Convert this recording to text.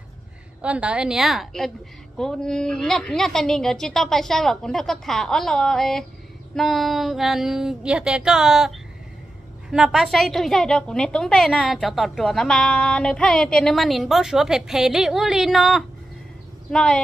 Ơn đó anh nhá, cú nhá nhá tay đi người chỉ tao phải sai vào cũng thao có thả ở lo nó giờ thì có nó ba say từ giờ đó cũng nên tung bê nè cho tao chuột nó mà nơi phải tiền nó mà nhìn bao số phê phê đi u li nó.